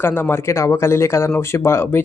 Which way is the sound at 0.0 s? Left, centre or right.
Left.